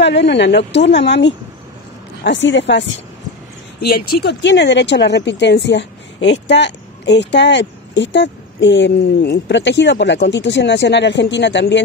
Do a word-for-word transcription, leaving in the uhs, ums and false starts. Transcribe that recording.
En una nocturna, mami. Así de fácil. Y el chico tiene derecho a la repitencia. Está, está, está eh, protegido por la Constitución Nacional Argentina también.